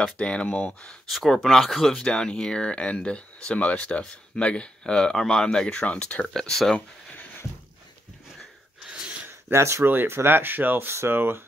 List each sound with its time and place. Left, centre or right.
0.0 s speech: centre
1.0 s speech: centre
2.0 s speech: centre
6.2 s speech: centre
9.5 s speech: right
9.8 s speech: right